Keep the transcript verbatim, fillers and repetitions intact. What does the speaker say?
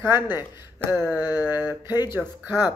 Kane, uh, Page of Cups.